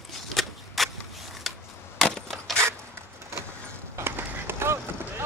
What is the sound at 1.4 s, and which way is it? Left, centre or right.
Chop, centre.